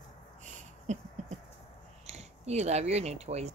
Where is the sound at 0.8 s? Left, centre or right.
Right.